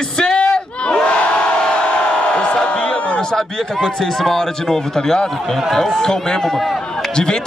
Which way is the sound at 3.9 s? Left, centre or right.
Centre.